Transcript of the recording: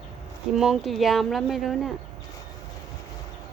กี่โมงกี่ยามแล้วไม่รู้เนี่ย